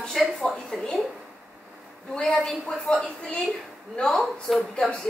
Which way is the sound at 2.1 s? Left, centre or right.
Centre.